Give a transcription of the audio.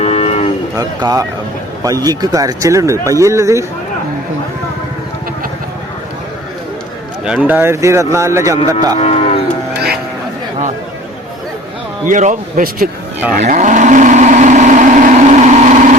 പയ്യക്ക് കരച്ചിലുണ്ട്. പയ്യല്ലത് 2024-ലെ ചന്തട്ടാ. Year of best. ആ.